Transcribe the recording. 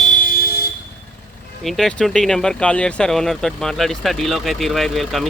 Interest ఉంటే ఈ number call చేస్తారు, ఓనర్ తోటి మాట్లాడిస్తా. డీలోకి అయితే 25,000 కమిషన్.